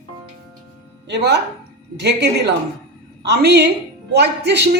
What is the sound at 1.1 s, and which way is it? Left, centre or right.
A woman's voice, right.